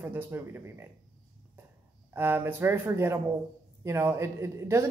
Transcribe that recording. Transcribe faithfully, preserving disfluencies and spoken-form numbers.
For this movie to be made. Um, it's very forgettable. You know, it, it, it doesn't.